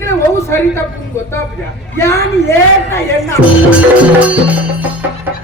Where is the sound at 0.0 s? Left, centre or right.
Centre.